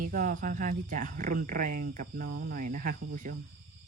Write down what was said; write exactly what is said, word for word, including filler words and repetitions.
นี่ก็ค่อนข้างที่จะรุนแรงกับน้องหน่อยนะคะคุณผู้ชม